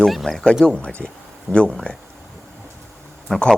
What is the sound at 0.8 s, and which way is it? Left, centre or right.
Speech, centre.